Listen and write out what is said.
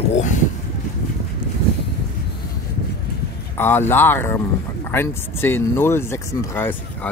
Oh. Alarm 110036.